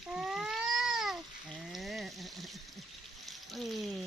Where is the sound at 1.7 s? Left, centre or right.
Centre.